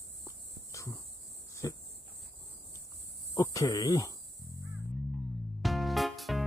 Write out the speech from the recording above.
둘, 셋. 오케이.